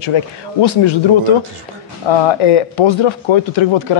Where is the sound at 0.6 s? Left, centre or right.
Left.